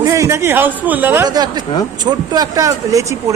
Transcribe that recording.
নেই নাকি হাউসফুল দাদা? ওটাতে একটা ছোট্ট একটা লেচি পড়ে।